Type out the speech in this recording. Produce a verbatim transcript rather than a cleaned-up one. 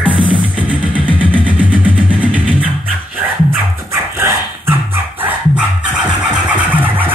(no speech)